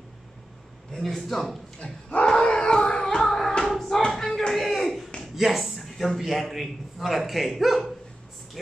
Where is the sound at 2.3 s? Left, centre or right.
Centre.